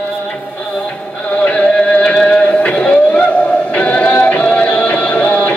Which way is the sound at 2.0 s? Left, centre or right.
Centre.